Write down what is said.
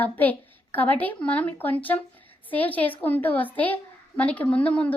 డబ్బే. కాబట్టి మనం కొంచెం సేవ్ చేసుకుంటూ వస్తే మనకి ముందు ముందు.